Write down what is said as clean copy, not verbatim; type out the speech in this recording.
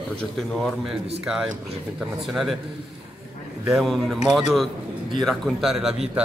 Un progetto enorme di Sky, un progetto internazionale, ed è un modo di raccontare la vita.